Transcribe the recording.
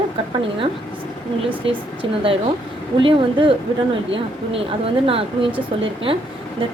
Cut பண்ணிங்கன்னா உங்களுக்கு sleeves சின்னதாகிடும். உள்ளேயும் வந்து விடணும் இல்லையா துணி, அது வந்து நான் 2 இன்ச்சஸ் சொல்லியிருக்கேன். இந்த.